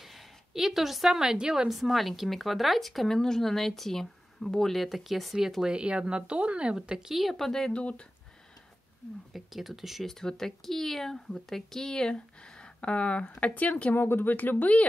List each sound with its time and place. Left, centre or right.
0.0 s a woman's voice: centre
1.7 s speech: centre
3.1 s speech: centre
4.7 s speech: centre
5.6 s speech: right
7.3 s speech: centre
9.3 s speech: centre
10.0 s speech: centre; by 13.9 s left
13.9 s speech: left